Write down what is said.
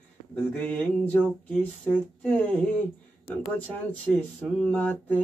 Bilgriengjok gisikde, nang·ko chanchismate.